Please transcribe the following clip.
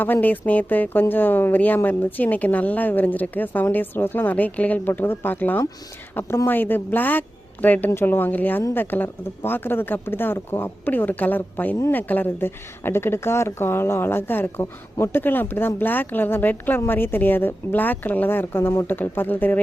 7 days நேற்று கொஞ்சம் விரியாமல் இருந்துச்சு, இன்றைக்கி நல்லா விரிஞ்சிருக்கு. 7 டேஸ் ரோஸ்லாம் நிறைய கிளைகள் போட்டுறது பார்க்கலாம். அப்புறமா இது பிளாக் ரெட்டுன்னு சொல்லுவாங்க இல்லையா, அந்த கலர். அது பார்க்குறதுக்கு அப்படி தான் இருக்கும். அப்படி ஒரு கலர்ப்பா, என்ன கலர் இது, அடுக்கடுக்காக இருக்கும், அவ்வளோ அழகாக இருக்கும். மொட்டுக்கள் அப்படி தான் பிளாக் கலர் தான், ரெட் கலர் மாதிரியே தெரியாது, பிளாக் கலரில் தான் இருக்கும் அந்த மொட்டுக்கள். பார்த்தாலும் தெரியும்.